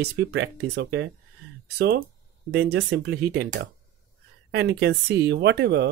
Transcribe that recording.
Phppractice. Okay, so then just simply hit enter, and you can see whatever